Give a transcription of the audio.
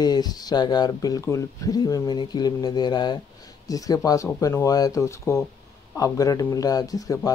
Striker बिल्कुल free में mini clip ने दे रहा है। जिसके पास ओपन हुआ है तो उसको अपग्रेड मिल रहा है, जिसके पास।